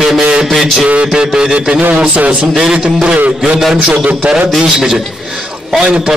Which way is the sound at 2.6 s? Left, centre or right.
Right.